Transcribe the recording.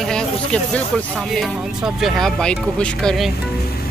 है उसके बिल्कुल सामने खान साहब जो है बाइक को खुश कर रहे हैं।